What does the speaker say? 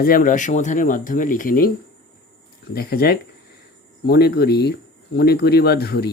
আজ আমরা সমাধানের মাধ্যমে লিখে নিই। দেখা যাক, মনে করি বা ধরি।